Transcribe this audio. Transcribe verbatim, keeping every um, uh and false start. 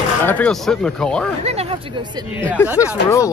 I have to go sit in the car? You're gonna have to go sit in the Is this real?